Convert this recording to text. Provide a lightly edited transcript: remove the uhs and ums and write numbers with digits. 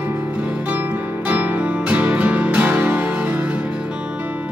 (no speech)